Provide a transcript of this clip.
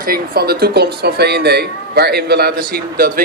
Van de toekomst van V&D, waarin we laten zien dat